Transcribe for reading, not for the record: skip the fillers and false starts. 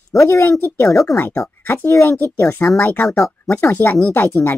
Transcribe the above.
50円切手を6枚と80円切手を3枚買うと、もちろん比が2対1になり